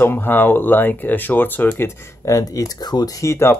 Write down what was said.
Somehow like a short circuit, and it could heat up.